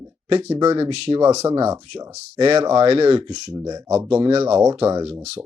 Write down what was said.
Peki böyle bir şey varsa ne yapacağız? Eğer aile öyküsünde abdominal aort anevrizması